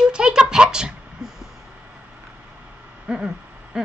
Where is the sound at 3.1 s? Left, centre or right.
Centre.